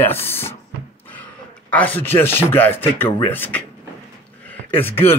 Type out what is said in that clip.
Yes. I suggest you guys take a risk. It's good.